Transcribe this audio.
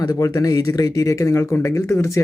അതുപോലെ തന്നെ age criteria ഒക്കെ നിങ്ങൾക്കുണ്ടെങ്കിൽ തീർച്ചയായിട്ടും.